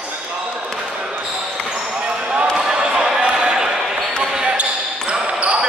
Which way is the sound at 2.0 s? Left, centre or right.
Right.